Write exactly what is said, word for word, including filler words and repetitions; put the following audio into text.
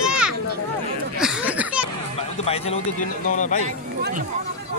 भाइ छैन, त्यो दुई नौ भाइ।